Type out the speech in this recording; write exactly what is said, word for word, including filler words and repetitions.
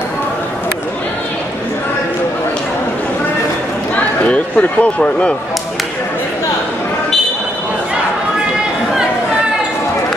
Yeah, it's pretty close right now.